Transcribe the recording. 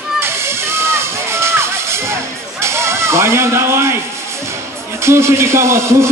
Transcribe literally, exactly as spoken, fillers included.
Ваня, давай! Не слушай никого, слушай.